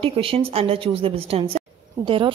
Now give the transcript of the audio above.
Questions under choose the best answer. There are